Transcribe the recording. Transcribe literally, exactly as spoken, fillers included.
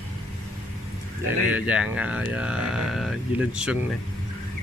Đây là vàng uh, Di Linh Xuân này.